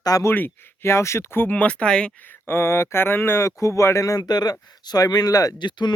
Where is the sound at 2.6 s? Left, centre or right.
Left.